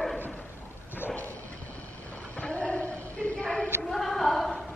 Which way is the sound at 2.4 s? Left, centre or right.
Left.